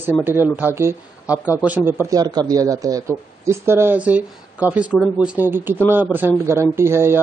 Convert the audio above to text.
से मटेरियल उठा के आपका क्वेश्चन पेपर तैयार कर दिया जाता है। तो इस तरह से काफ़ी स्टूडेंट पूछते हैं कि कितना परसेंट गारंटी है या।